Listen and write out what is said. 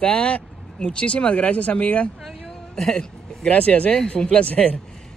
Está. Muchísimas gracias, amiga. Adiós. Gracias, fue un placer.